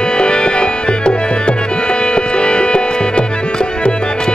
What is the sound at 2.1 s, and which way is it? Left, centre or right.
Music, left.